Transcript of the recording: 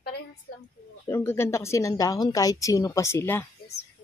Parehas lang po. Pero ang gaganda kasi ng dahon kahit sino pa sila. Yes po.